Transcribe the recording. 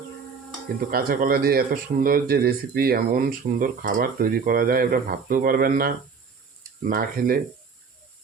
কিন্তু কাঁচা কলা দিয়ে এত সুন্দর যে রেসিপি, এমন সুন্দর খাবার তৈরি করা যায়, এটা ভাবতেও পারবেন না না খেলে।